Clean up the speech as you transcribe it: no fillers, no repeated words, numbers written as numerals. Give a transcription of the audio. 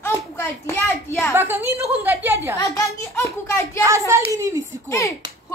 Oncle Kadiadia. Bakangi noko Ngadiadia. Bakangi oncle Kadiadia. Asali nini siko? Eh.